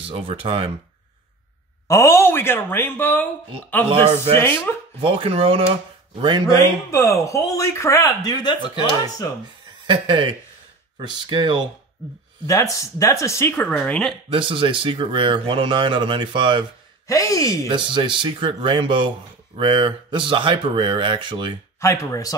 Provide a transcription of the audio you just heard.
Over time. Oh, we got a rainbow of the same? Volcarona, rainbow. Rainbow. Holy crap, dude. That's awesome. Hey, for scale. That's a secret rare, ain't it? This is a secret rare, 109 out of 95. Hey! This is a secret rainbow rare. This is a hyper rare, actually. Hyper rare, sorry.